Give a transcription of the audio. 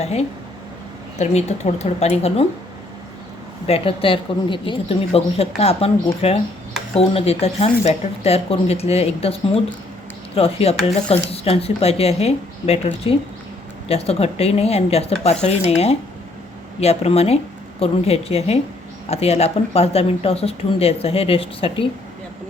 आहे. तर मी इथं थोडं थोडं पाणी घालून बॅटर तयार करून घेते. इथे तुम्ही बघू शकता, आपण गुठळ्या होऊ न देता छान बॅटर तयार करून घेतलेलं आहे, एकदम स्मूथ. तर अशी आपल्याला कन्सिस्टन्सी पाहिजे आहे बॅटरची, जास्त घट्टही नाही आणि जास्त पातळही नाही आहे, याप्रमाणे करून घ्यायची आहे. आता याला आपण 5-10 मिनटं असंच ठेवून द्यायचं आहे रेस्टसाठी. आपण.